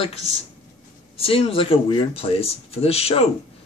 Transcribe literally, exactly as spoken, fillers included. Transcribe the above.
Like, seems like a weird place for this show.